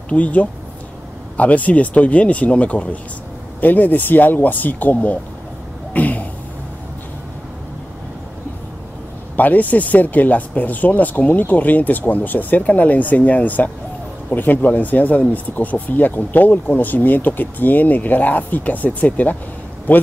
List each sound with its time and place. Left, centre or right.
0.1 s speech: left
5.9 s a sound: left
9.4 s speech: left